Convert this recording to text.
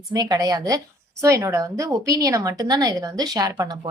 கிடையாது. ஸோ என்னோட வந்து ஒப்பீனியனை மட்டும்தான் நான் இதில் வந்து ஷேர் பண்ண போறேன்.